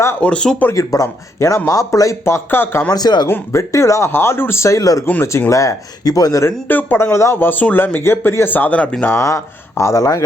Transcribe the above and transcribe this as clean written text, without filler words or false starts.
ஒரு super hit படம். ஏன்னா மாப்பிள்ளை பக்கா கமர்ஷியல் ஆகும், வெற்றி விழா ஹாலிவுட் ஸ்டைலில் இருக்கும்னு வச்சுங்களேன். இப்போ இந்த ரெண்டு படங்கள் தான் வசூலில் மிகப்பெரிய சாதனை அப்படின்னா அதெல்லாம்.